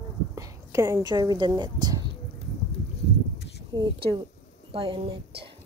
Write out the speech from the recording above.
You can enjoy with the net. You need to buy a net.